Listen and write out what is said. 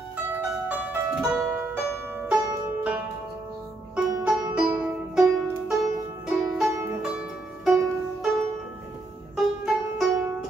(no speech)